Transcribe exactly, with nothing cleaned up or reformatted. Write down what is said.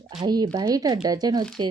అవి బయట డజన్ వచ్చేసి.